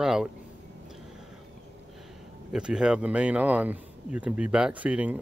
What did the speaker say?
Route. If you have the main on, you can be backfeeding